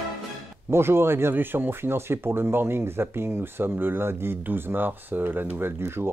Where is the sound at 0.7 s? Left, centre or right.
Right.